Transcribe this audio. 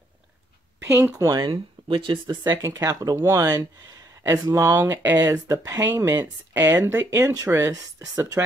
pink one, which is the second Capital One, as long as the payments and the interest,